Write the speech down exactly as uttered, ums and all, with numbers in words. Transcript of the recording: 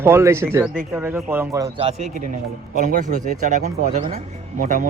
ফল এসেছে। দেখতে পারবে কলম করা হচ্ছে, আজকেই কেটে নিয়ে গেল, কলম করা শুরু হচ্ছে। এর চারা এখন পাওয়া যাবে না মোটামুটি।